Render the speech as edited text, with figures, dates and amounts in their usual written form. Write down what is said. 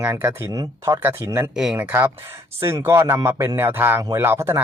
งานกฐินทอดกฐินนั่นเองนะครับ ซึ่งก็นำมาเป็นแนวทางหวยลาวพัฒนา